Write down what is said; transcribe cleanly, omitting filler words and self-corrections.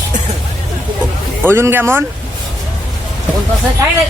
ওজন কেমন?